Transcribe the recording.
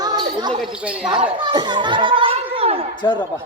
உள்ள கட்டி பையன் யார? சரிப்பா.